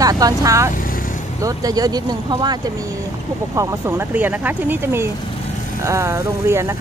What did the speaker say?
ตอนเช้า รถจะเยอะนิดนึงเพราะว่าจะมีผู้ปกครองมาส่งนักเรียนนะคะ ที่นี่จะมี โรงเรียนนะคะ